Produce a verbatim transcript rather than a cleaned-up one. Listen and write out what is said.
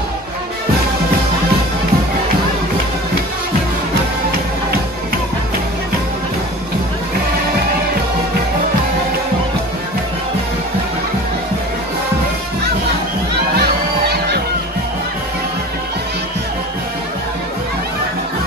(no speech)